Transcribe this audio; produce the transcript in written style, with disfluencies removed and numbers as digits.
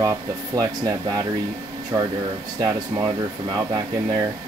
Drop the FlexNet battery charger status monitor from Outback in there.